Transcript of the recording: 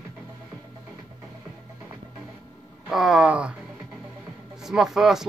This is my first